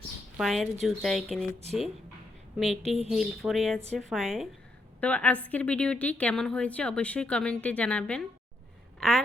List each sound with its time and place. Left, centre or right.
0.3 s a woman's voice: centre
2.8 s speech: right
3.1 s a woman's voice: centre